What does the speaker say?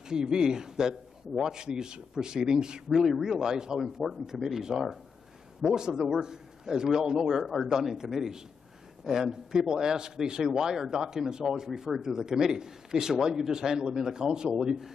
TV that watch these proceedings really realize how important committees are. Most of the work, as we all know, are done in committees. And people ask, they say, why are documents always referred to the committee? They say, well, you just handle them in the council. Well,